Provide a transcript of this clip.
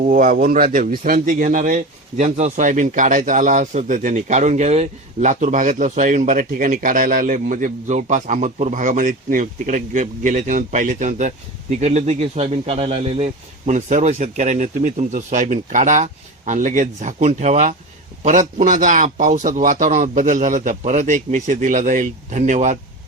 वनराज्य विश्रांती घेणार आहे. ज्यांचं सोयाबीन काढायचं आला असेल तर त्यांनी काढून घ्यावे. लातूर भागातलं सोयाबीन बऱ्याच ठिकाणी काढायला आले, म्हणजे जवळपास अहमदपूर भागामध्ये तिकडे गेल्याच्या नंतर पाहिल्याच्या नंतर तिकडले देखील सोयाबीन काढायला आलेले. म्हणून सर्व शेतकऱ्यांनी तुम्ही तुमचं सोयाबीन काढा आणि लगेच झाकून ठेवा. परत पुन्हा जर पावसात वातावरणात बदल झाला तर परत एक मेसेज दिला जाईल. धन्यवाद.